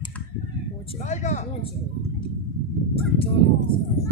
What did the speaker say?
Daj ga! On će.